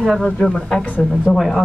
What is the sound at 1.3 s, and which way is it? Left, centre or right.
Speech, centre.